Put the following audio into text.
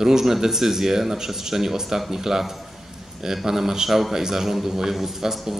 Różne decyzje na przestrzeni ostatnich lat pana marszałka i zarządu województwa.